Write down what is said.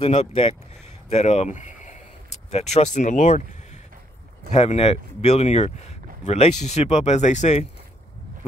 Up that trust in the Lord, having that, building your relationship up, as they say.